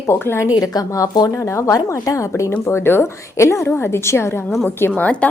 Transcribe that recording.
போகலான்னு இருக்காமா, போனானா வரமாட்டான் அப்படின்னு போது எல்லாரும் அதிர்ச்சி ஆகுறாங்க. முக்கியமா.